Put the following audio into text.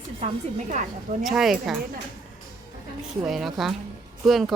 10 30ไม่ขาดอ่ะตัวเนี้ย ใช่ค่ะ สวยนะคะ เพื่อนเขา